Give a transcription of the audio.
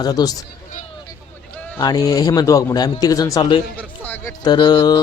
माझा दोस्त आणि हेमंत वाघमोडे, आम्ही तिघजण चाललो आहे. तर.